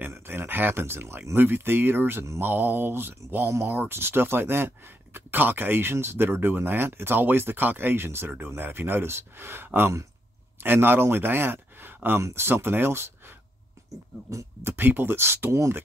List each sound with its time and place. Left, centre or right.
0.1 s a sound: right
1.3 s speech: right
12.2 s speech: right
14.6 s speech: right